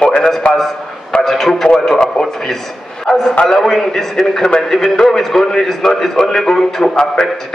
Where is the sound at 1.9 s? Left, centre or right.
Centre.